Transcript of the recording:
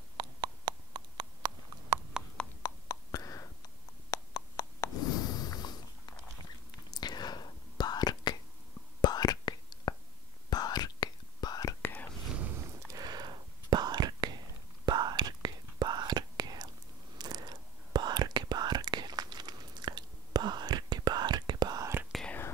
Barche, barche, barche, barche, barche, barche, barche, barche, barche, barche, barche, barche.